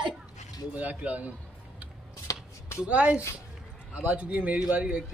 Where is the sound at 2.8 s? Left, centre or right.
Right.